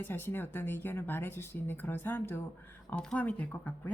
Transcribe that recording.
자신의 어떤 의견을 말해줄 수 있는 그런 사람도 포함이 될 것 같고요.